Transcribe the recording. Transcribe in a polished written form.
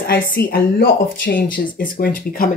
I see a lot of changes is going to be coming.